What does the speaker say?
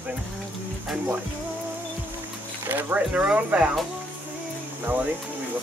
And wife. They have written their own vows. Melanie, we will